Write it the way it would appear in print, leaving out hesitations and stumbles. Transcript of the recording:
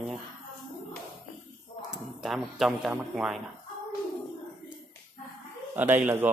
Nha. Cả mặt trong cả mặt ngoài nè. Ở đây là gồm.